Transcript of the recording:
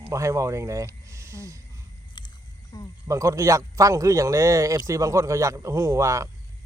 บ่ให้เว้าจังได บางคนก็อยากฟังคืออย่างนี้ FC บางคนก็อยากฮู้ว่า